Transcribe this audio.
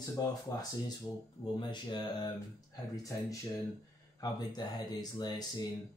To both glasses, we'll measure head retention, how big the head is, lacing.